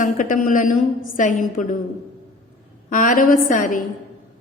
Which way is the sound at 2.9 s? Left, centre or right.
Left.